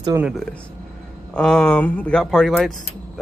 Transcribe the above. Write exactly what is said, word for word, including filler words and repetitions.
Still new to this. Um, we got party lights.